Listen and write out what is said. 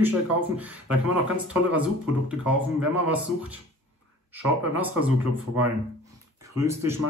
Kaufen. Da kann man auch ganz tolle Rasurprodukte kaufen. Wenn man was sucht, schaut beim Nassrasurclub vorbei. Grüß dich mal.